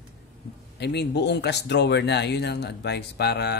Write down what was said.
I mean, buong cash drawer na. Yun ang advice para